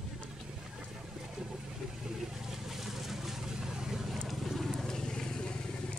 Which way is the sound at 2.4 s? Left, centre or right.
Centre.